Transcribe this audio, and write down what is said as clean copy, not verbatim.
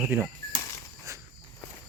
พี่น้อง